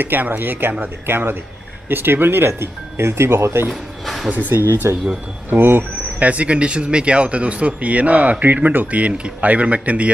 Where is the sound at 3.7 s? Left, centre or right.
Centre.